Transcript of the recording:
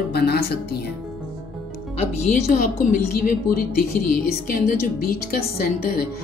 बना सकती हैं। अब ये जो आपको मिल्की वे पूरी दिख रही है, इसके अंदर जो बीच का सेंटर है।